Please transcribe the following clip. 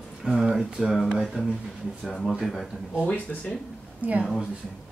It's a vitamin. It's a multivitamin. Always the same? Yeah. Always the same.